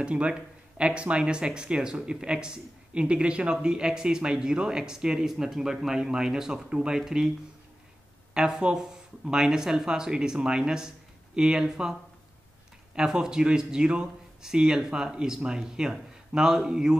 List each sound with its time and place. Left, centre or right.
0.0 s a man's voice: right
8.4 s a man's voice: centre